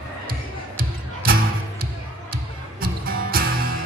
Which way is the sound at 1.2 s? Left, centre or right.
Right.